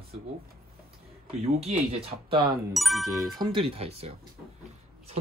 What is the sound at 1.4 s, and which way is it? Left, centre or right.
Speech, centre.